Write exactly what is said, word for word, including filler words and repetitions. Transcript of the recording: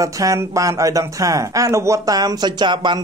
ដ្ឋានបានឲ្យដឹងថា អនុវត្តតាមសច្ចាប័ន។